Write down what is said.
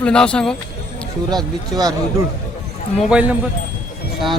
आपलं नाव सांगा. Shivraj बिच्चेवार, इडूळ. Mobile number? 6.